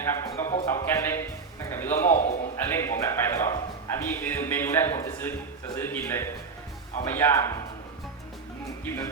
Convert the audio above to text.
นะครับผมต้องพกเตาแก๊สเล็กแล้วก็หรือว่าหม้ออบผมอันเล็กผมแหละไปตลอด อันนี้คือเมนูแรกผมจะซื้อกินเลย เอามาย่าง จิ้มน้ำ